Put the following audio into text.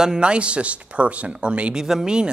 The nicest person, or maybe the meanest.